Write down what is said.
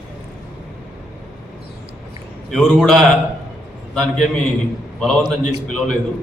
ఎవరు కూడా దానికేమి బలవంతం చేసి పిలవలేదు.